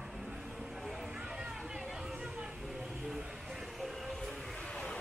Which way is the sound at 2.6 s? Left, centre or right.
Centre.